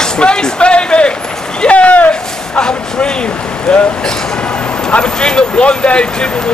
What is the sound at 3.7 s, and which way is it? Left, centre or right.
Speech, left.